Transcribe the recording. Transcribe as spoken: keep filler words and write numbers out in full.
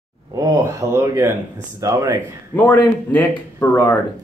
Oh, hello again. This is Dominic. Morning, Nick Berard.